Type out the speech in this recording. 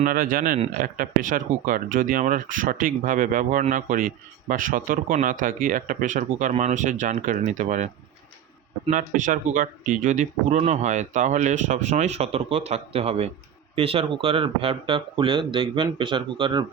আপনারা জানেন, একটা প্রেসার কুকার যদি আমরা সঠিকভাবে ব্যবহার না করি বা সতর্ক না থাকি, একটা প্রেসার কুকার মানুষের জান কেড়ে নিতে পারে। আপনার প্রেসার কুকারটি যদি পুরনো হয়, তাহলে সবসময় সতর্ক থাকতে হবে। প্রেসার কুকারের ভ্যালভটা খুলে দেখবেন প্রেসার কুকারের।